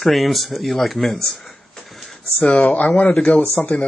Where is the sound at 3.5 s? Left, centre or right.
Left.